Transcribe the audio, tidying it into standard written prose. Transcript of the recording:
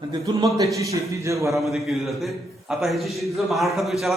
आणि तिथून मग त्याची शेती जगभरामध्ये केली जाते. आता ह्याची शेती जर महाराष्ट्रात विचारा.